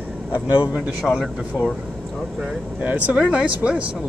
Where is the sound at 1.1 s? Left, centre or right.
Left.